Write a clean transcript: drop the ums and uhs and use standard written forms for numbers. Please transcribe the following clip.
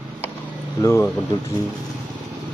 Hello, 1, 2, 3.